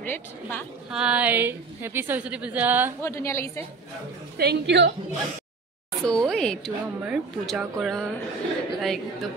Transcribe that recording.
বা। Hi, happy Saraswati Puja. বহুত ধুনীয়া লাগিছে। Thank you. চ' এইটো আমাৰ পূজা কৰা, লাইক the.